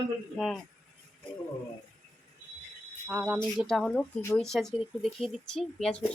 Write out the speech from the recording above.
হ্যাঁ, আর আমি যেটা হলো কি হয়েছে আজকে একটু দেখিয়ে দিচ্ছি। পেঁয়াজ কুচি।